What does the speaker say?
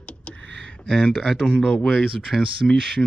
And I don't know where is the transmission.